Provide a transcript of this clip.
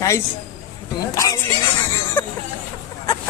Guys.